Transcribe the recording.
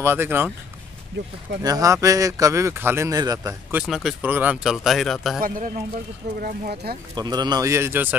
आबादी ग्राउंड जो यहाँ पे कभी भी खाली नहीं रहता है, कुछ ना कुछ प्रोग्राम चलता ही रहता है। 15 नवंबर को प्रोग्राम हुआ था। 15 नवंबर ये जो।